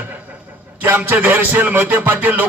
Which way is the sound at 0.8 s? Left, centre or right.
Right.